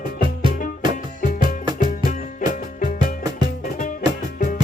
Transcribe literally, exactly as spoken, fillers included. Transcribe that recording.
(no speech)